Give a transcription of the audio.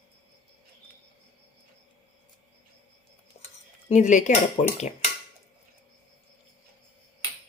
ഇനി ഇതിലേക്ക് അരപ്പൊഴിക്കാം.